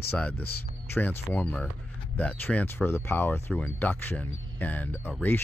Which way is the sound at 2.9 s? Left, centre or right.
Left.